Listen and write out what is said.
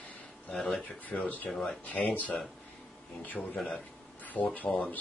That electric fields generate cancer in children at 4 times